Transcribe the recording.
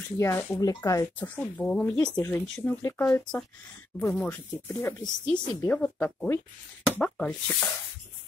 Я увлекаются футболом, есть и женщины увлекаются. Вы можете приобрести себе вот такой бокальчик.